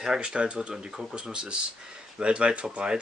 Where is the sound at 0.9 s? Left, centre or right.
Centre.